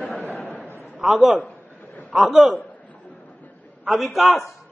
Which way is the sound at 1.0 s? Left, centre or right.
Centre.